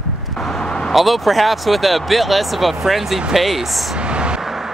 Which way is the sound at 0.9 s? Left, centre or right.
Centre.